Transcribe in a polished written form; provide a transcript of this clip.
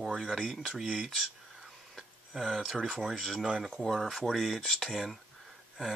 You got 8 3/8, 34 inches is 9 1/4, 48 is 10, and